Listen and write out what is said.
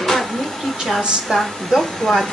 Składniki ciasta dokładnie.